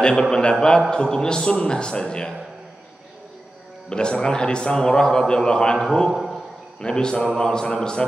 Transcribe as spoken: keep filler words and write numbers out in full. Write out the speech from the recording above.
Ada yang berpendapat hukumnya sunnah saja. Berdasarkan hadis Samurah radhiyallahu anhu, Nabi shallallahu alaihi wasallam bersabda,